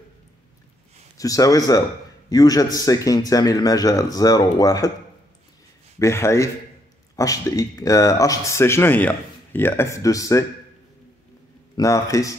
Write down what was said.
تساوي zéro. يوجد c كينتمي للمجال 0 1 بحيث h de c شنو هي؟ هي f de c ناقص.